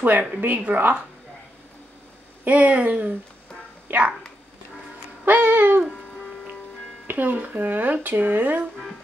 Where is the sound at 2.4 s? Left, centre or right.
Right.